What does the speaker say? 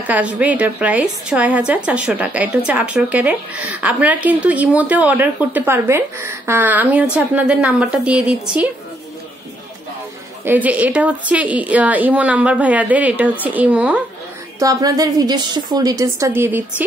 আসবে। এটার প্রাইস 6400 টাকা। এটা হচ্ছে 18 ক্যারেট। আপনারা কিন্তু ইমোতেও অর্ডার করতে পারবেন। আমি হচ্ছে আপনাদের নাম্বারটা দিয়ে দিচ্ছি। এই যে এটা হচ্ছে ইমো নাম্বার ভাইয়াদের, এটা হচ্ছে ইমো। তো আপনাদের ভিডিও শেষে ফুল ডিটেলসটা দিয়ে দিচ্ছি।